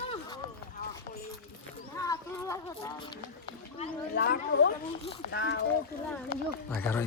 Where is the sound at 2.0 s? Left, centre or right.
Centre.